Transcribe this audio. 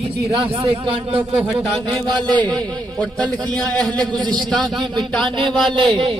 सीधी राह से कांटों को हटाने वाले और तलखियां अहले गुज़िश्ता की मिटाने वाले।